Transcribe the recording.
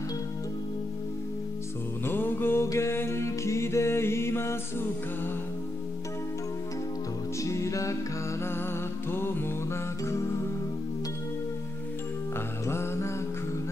その後元気でいますか。どちらからともなく会わなく。